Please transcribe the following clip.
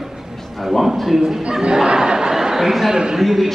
I want to. But he's had a really